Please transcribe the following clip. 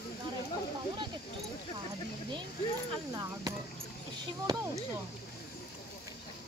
Ho paura che tu cadi dentro al lago. È scivoloso.